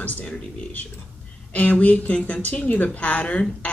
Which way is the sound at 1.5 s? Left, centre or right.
Left.